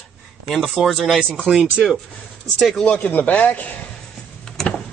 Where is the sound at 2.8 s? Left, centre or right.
Left.